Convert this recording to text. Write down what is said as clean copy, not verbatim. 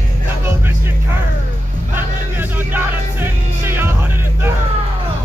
That little bitch get curved. My nigga is a 9 of 10, she 103rd.